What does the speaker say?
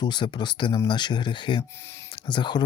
Ісусе, прости нам наші гріхи, захорони.